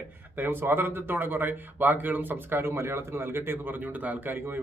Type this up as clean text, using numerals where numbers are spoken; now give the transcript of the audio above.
അദ്ദേഹം സ്വാതന്ത്ര്യത്തോടെ കുറെ വാക്കുകളും സംസ്കാരവും മലയാളത്തിന് നൽകട്ടെ എന്ന് പറഞ്ഞുകൊണ്ട് താൽക്കാലികമായി.